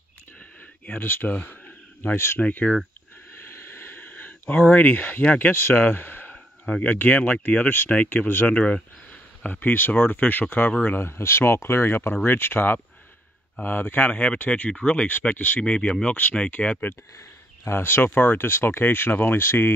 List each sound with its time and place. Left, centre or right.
0.4 s a sound: left
2.1 s speech: left
2.4 s speech: left
3.3 s a sound: left
6.3 s speech: left
8.3 s speech: left
8.5 s speech: left
9.4 s speech: left
14.1 s speech: centre
15.6 s speech: centre
17.6 s speech: left